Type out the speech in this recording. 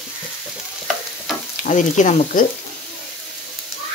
അതിലേക്ക് നമുക്ക്